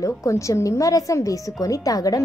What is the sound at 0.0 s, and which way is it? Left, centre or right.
A woman's voice, left.